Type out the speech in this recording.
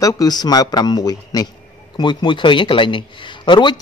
ទៅគឺស្មើ6នេះក្មួយក្មួយឃើញកន្លែងនេះរួច។